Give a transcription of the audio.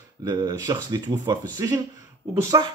الشخص اللي توفى في السجن. وبصح.